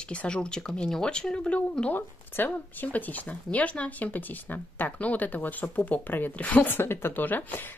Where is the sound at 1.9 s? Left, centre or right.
Left.